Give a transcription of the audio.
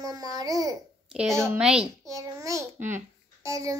மாடு. எருமை. எருமை. ம். எருமை.